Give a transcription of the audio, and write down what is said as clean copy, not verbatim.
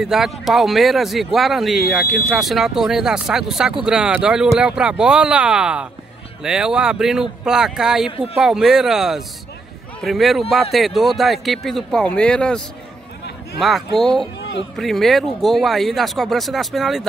Palmeiras e Guarani, aqui no tradicional torneio do Saco Grande. Olha o Léo pra bola. Léo abrindo o placar aí pro Palmeiras. Primeiro batedor da equipe do Palmeiras. Marcou o primeiro gol aí das cobranças das penalidades.